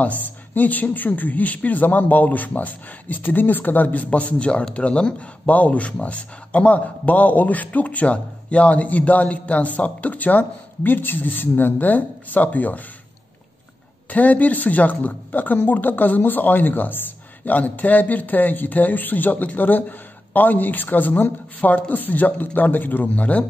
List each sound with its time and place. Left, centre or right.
0.0 s a man's voice: left
14.0 s a man's voice: left